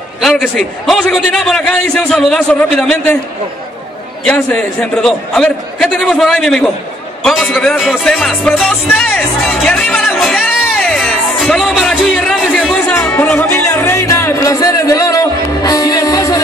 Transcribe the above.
Claro que sí. Vamos a continuar por acá, dice un saludazo rápidamente. Ya se enredó. A ver, ¿qué tenemos por ahí, mi amigo? Vamos a continuar con los temas para todos ustedes. ¡Y arriba las mujeres! Saludos para Chuy Hernández y esposa, para la familia Reina, Placeres del Oro y del Paso de